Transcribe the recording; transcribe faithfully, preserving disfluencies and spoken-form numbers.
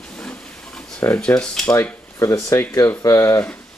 So just like for the sake of uh,